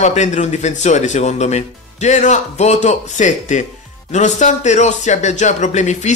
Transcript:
Prendere un difensore secondo me. Genoa, voto 7. Nonostante Rossi abbia già problemi fisici,